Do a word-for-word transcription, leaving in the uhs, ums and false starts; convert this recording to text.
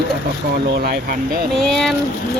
อตกโลลายพันเด้อ แมน.